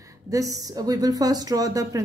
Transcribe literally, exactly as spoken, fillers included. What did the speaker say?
This we will first draw the